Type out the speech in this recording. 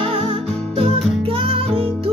Tocar em